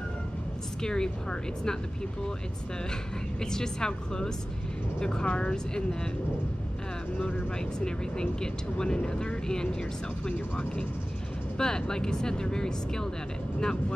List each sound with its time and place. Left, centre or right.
0.8 s speech: centre
3.3 s speech: centre
7.8 s speech: centre
11.5 s speech: centre